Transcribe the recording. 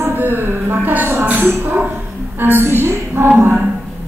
De la cage thoracique comme un sujet normal.